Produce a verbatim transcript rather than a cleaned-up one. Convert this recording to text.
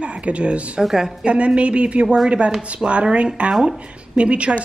Packages. Okay. And then maybe if you're worried about it splattering out, maybe try